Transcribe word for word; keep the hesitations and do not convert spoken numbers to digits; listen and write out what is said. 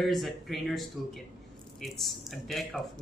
Here's a trainer's toolkit. It's a deck of